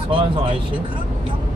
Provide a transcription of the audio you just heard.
서안성 IC.